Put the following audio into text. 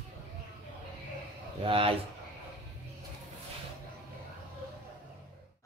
Rồi.